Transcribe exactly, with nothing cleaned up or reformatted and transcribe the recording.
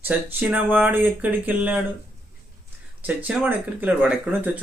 చచ్చినవాడు ఎక్కడికి వెళ్ళాడు? చచ్చినవాడు ఎక్కడికి వెళ్ళాడు? వాడు ఎక్కడి నుంచి వచ్చాడు?